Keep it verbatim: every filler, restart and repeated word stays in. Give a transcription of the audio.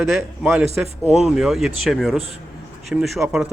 De maalesef olmuyor, yetişemiyoruz. Şimdi şu aparatı